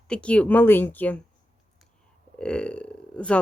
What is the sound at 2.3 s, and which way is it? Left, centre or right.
Speech, centre.